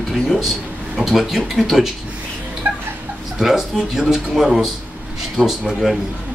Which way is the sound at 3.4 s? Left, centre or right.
Centre.